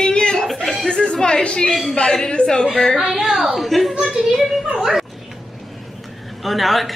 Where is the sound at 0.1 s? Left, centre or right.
Left.